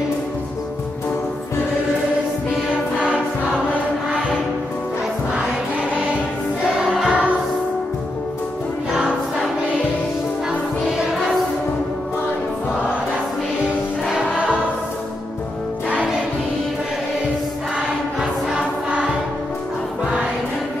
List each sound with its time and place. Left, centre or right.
5.3 s music: centre
6.6 s choir: centre
8.9 s choir: centre
14.1 s choir: centre
17.7 s choir: centre